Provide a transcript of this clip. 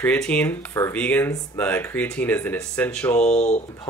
Creatine for vegans. The creatine is an essential component.